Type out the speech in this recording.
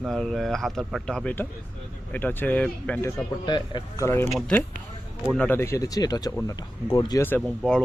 আপনার হাতার পাটটা হবে এটা। এটা হচ্ছে প্যান্টের কাপড়টা এক কালারের মধ্যে। ওড়নাটা দেখিয়ে দিচ্ছি, এটা হচ্ছে ওড়নাটা গর্জিয়াস এবং বড়।